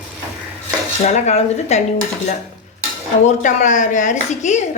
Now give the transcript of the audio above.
நல்லா கலந்துட்டு தண்ணி ஊற்றிக்கலாம். ஒரு டம்ளர் அரிசிக்கு.